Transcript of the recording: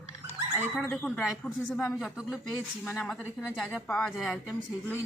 আর এখানে দেখুন dry fruits হিসেবে আমি যতগুলো পেয়েছি, মানে আমাদের এখানে যা যা পাওয়া যায় আর কি, আমি সেইগুলোই।